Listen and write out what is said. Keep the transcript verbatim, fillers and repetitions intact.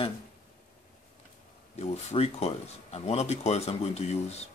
There were three coils, and one of the coils I'm going to use.